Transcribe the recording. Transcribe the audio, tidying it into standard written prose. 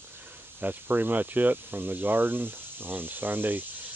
That's pretty much it from the garden on Sunday,